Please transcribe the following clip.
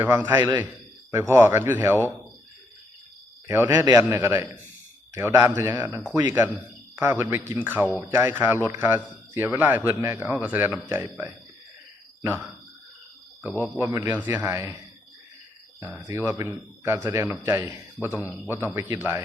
ฝั่งไทยเลย ไปพ้อกันอยู่แถวชายแดนเนี่ยก็ได้ แถวด่านแถวหยัง นั่งคุยกัน พาเพิ่นไปกินข้าว จ่ายค่ารถ ค่าเสียเวลาให้เพิ่นแหน่ เฮาก็แสดงน้ำใจไปเนาะ ก็บ่แม่นเรื่องเสียหาย ถือว่าเป็นการแสดงน้ำใจ บ่ต้องไปคิดหลาย